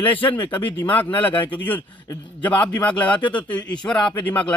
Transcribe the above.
Relation में कभी दिमाग ना लगाएं, क्योंकि जो जब आप दिमाग लगाते हो तो ईश्वर आप पे दिमाग।